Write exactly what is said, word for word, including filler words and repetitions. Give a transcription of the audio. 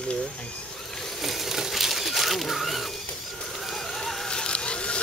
Thanks.